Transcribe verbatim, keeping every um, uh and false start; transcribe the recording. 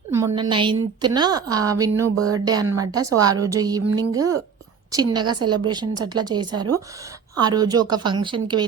మొన్న నైన్త్న విన్ను బర్త్డే అనమాట. సో ఆ రోజు ఈవినింగ్ చిన్నగా సెలబ్రేషన్స్ అట్లా చేశారు. ఆ రోజు ఒక ఫంక్షన్కి.